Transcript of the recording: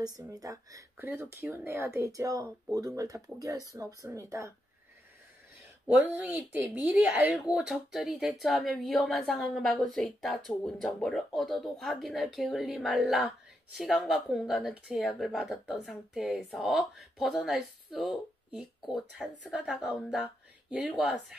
했습니다. 그래도 기운 내야 되죠. 모든 걸 다 포기할 수는 없습니다. 원숭이띠, 미리 알고 적절히 대처하며 위험한 상황을 막을 수 있다. 좋은 정보를 얻어도 확인을 게을리 말라. 시간과 공간의 제약을 받았던 상태에서 벗어날 수 있고 찬스가 다가온다. 일과